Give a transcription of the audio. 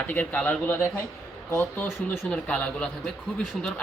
বাটিকের কালারগুলো দেখাই, কত সুন্দর সুন্দর কালারগুলো থাকবে, খুবই সুন্দর।